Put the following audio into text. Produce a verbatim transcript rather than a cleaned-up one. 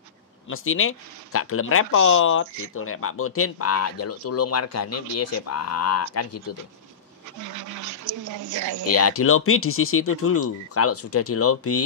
Mestine gak gelem repot gitu. Nek Pak Mudin, Pak, jaluk tulung wargane piye sih, Pak? Kan gitu tuh. Iya, iya, iya. Ya, di lobi di sisi itu dulu. Kalau sudah di lobi.